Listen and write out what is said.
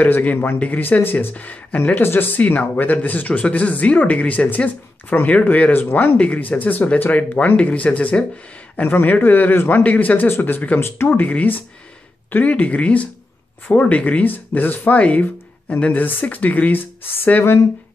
Is again 1 degree Celsius. And let us just see now whether this is true. So this is 0 degree Celsius. From here to here is 1 degree Celsius. So let's write 1 degree Celsius here. And from here to here is 1 degree Celsius. So this becomes 2 degrees, 3 degrees, 4 degrees. This is 5, and then this is 6 degrees, 7,